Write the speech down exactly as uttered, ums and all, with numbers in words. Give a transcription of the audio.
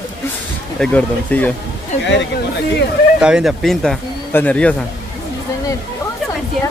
El gordoncillo. Está bien de pinta. Está nerviosa. Estoy nerviosa.